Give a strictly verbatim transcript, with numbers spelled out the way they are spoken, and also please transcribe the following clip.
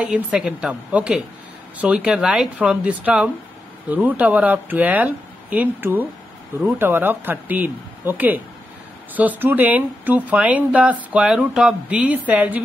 In second term. Okay, so we can write from this term root over of twelve into root over of thirteen. Okay, so student, to find the square root of this algebraic.